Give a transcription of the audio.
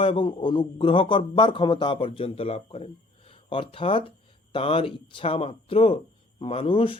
এবং অনুগ্রহ করবার ক্ষমতা পর্যন্ত লাভ করেন। অর্থাৎ তার ইচ্ছা মাত্র মানুষ।